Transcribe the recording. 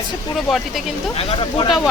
পুরো বডিতে কিন্তু বুটা।